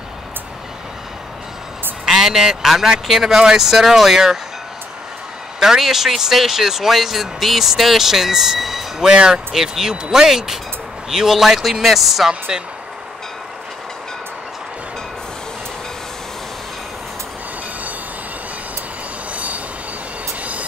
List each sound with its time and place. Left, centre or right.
2.0 s a man's voice: centre
5.6 s speech: centre
9.0 s speech: right; by 12.3 s centre
12.3 s speech: centre
19.3 s train: right